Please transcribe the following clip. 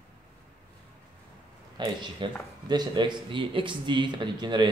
هاي الشكل. قديش ال X؟ اللي هي XD تبع ال generator.